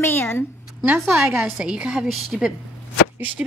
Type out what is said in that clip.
Man. And that's all I gotta say. You can have your stupid.